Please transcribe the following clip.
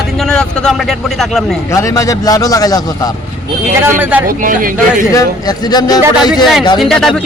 তিনজনের আজকে তো আমরা ডেড বডি থাকলাম না। গাড়ির মাঝে ব্লাডও লাগাই আসলো স্যার। এই জায়গার মধ্যে অ্যাক্সিডেন্ট তিনটা ট্রাফিক লাইন, তিনটা ট্রাফিক।